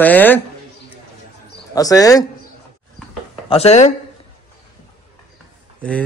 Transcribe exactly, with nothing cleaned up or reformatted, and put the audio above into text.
Aseng, Aseng, Aseng.